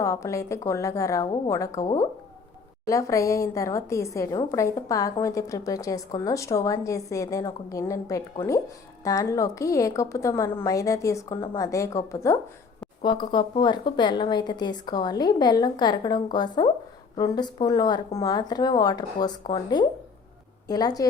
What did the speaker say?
లోపలైతే గుల్లగా రావు, ఉడకవు. ఇలా ఫ్రై అయిన తర్వాత తీసేయడం. ఇప్పుడైతే పాకం అయితే ప్రిపేర్ చేసుకుందాం. స్టవ్ ఆన్ చేసి ఏదైనా ఒక గిన్నెను పెట్టుకుని దానిలోకి ఏ కప్పుతో మనం మైదా తీసుకున్నామో అదే కప్పుతో ఒక కప్పు వరకు బెల్లం అయితే తీసుకోవాలి. బెల్లం కరగడం కోసం 2 స్పూన్ల వరకు మాత్రమే వాటర్ పోసుకోండి. ఇలా.